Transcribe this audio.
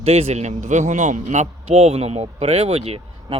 Дизельним двигуном на повному приводі, на